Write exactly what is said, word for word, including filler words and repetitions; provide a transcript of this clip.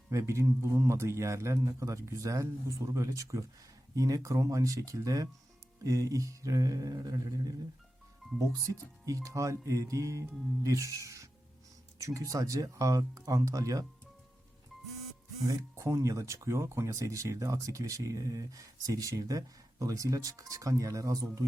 Ve birin bulunmadığı yerler ne kadar güzel, bu soru böyle çıkıyor. Yine krom aynı şekilde e, ihre, boksit ithal edilir. Çünkü sadece Antalya ve Konya'da çıkıyor. Konya Seydişehir'de, Akseki ve şey, Seydişehir'de. Dolayısıyla çık, çıkan yerler az olduğu